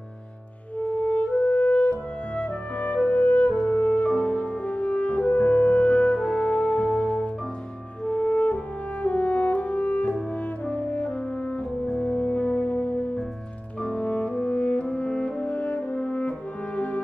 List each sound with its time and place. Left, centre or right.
0.8 s music: left
9.0 s french horn: left
10.6 s music: left
11.8 s music: centre
12.2 s music: left